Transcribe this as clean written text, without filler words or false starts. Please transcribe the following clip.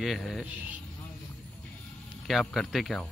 ये है कि आप करते क्या हो?